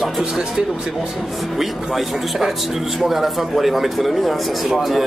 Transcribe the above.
Ils sont tous restés, donc c'est bon signe. Oui, bah, ils sont tous partis tout doucement vers la fin pour aller voir Metronomy, hein. Ça c'est le petit.